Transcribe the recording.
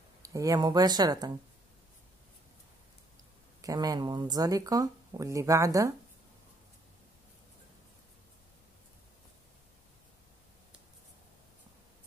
هي مباشرة كمان منزلقة، واللي بعدها.